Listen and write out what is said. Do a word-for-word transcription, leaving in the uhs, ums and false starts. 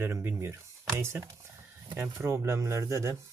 Bilmiyorum. Neyse. Yani problemlerde de.